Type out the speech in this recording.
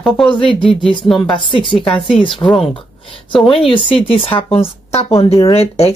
Purposely did this number 6. You can see it's wrong. So when you see this happens, tap on the red X.